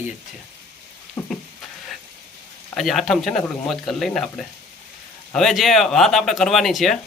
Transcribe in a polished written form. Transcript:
જ છે. આજે આઠમ છે ને, થોડીક મોજ કરી લઈને આપણે. હવે જે વાત આપણે કરવાની છે.